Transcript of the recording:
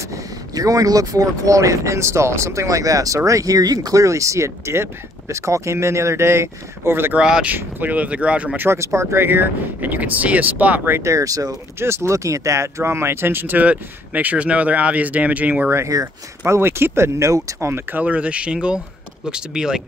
You're going to look for quality of install, something like that. So right here, you can clearly see a dip. This call came in the other day over the garage, clearly over the garage where my truck is parked right here, and you can see a spot right there. So just looking at that, drawing my attention to it, make sure there's no other obvious damage anywhere right here. By the way, keep a note on the color of this shingle. Looks to be like